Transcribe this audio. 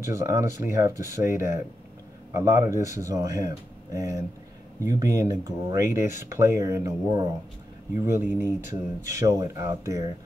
Just honestly have to say that a lot of this is on him. And you being the greatest player in the world, you really need to show it out there.